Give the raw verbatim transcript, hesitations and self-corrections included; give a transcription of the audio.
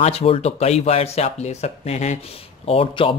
पाँच वोल्ट तो कई वायर से आप ले सकते हैं और चौबीस।